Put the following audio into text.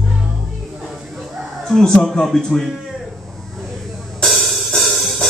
It's a little song called Between.